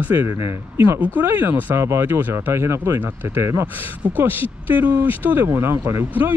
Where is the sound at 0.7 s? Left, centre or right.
Right.